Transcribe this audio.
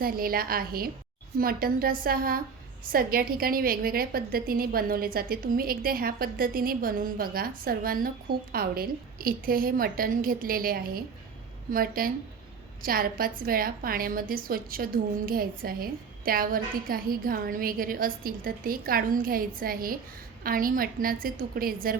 झालेला आहे. मटण रस्सा हा सगळ्या ठिकाणी वेगवेगळ्या पद्धतीने बनवले जाते. तुम्ही एकदा ह्या पद्धतीने बनवून बघा, सर्वांना खूप आवडेल. इथे हे मटण घेतलेले आहे. मटण 4-5 वेळा पाण्यामध्ये स्वच्छ धुवून घ्यायचं आहे. त्यावरती काही घाण वगैरे असतील तर ते काढून घ्यायचं आहे आणि मटणाचे तुकडे जर